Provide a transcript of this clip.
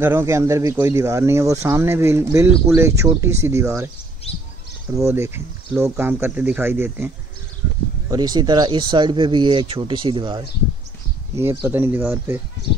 घरों के अंदर भी कोई दीवार नहीं है, वो सामने भी बिल्कुल एक छोटी सी दीवार है और वो देखें लोग काम करते दिखाई देते हैं। और इसी तरह इस साइड पे भी ये एक छोटी सी दीवार है, ये पता नहीं दीवार पे।